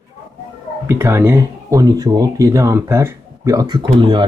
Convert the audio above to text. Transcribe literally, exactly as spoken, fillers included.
Bir tane on iki volt yedi amper bir akü konuyor.